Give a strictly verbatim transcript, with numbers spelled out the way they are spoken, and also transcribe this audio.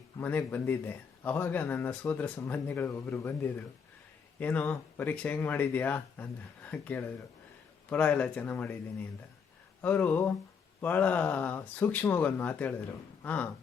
ಮನೆಗೆ ಬಂದಿದ್ದೆ. ಆವಾಗ ನನ್ನ ಸೋದರ ಸಂಬಂಧಿಗಳು ಒಬ್ಬರು ಬಂದಿದ್ದರು. ಏನು ಪರೀಕ್ಷೆ ಹೆಂಗೆ ಮಾಡಿದ್ಯಾ ಅಂತ ಕೇಳಿದ್ರು. ಪರವಾಗಿಲ್ಲ, ಚೆನ್ನಾಗಿ ಮಾಡಿದ್ದೀನಿ ಅಂತ. ಅವರು ಭಾಳ ಸೂಕ್ಷ್ಮವಾಗಿ ಒಂದು ಮಾತು ಹೇಳಿದ್ರು. ಹಾಂ.